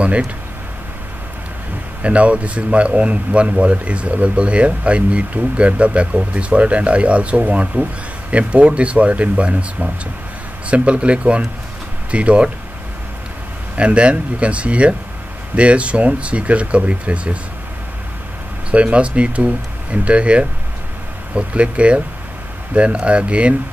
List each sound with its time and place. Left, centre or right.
0.0 s speech: right
2.0 s speech: right
13.7 s speech: right
18.7 s speech: right